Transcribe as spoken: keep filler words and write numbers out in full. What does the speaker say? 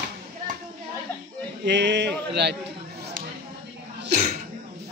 A right.